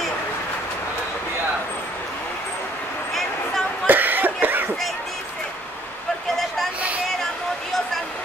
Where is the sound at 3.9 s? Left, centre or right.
Right.